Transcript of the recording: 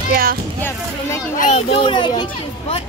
Yeah. Yeah, we're making a bowling video. Butt.